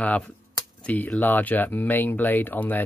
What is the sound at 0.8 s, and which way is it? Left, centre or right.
Speech, left.